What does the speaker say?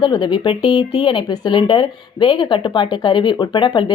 முதல் உதவி பெட்டி, தீயணைப்பு சிலிண்டர், வேக கட்டுப்பாட்டு கருவி உட்பட பல்வேறு.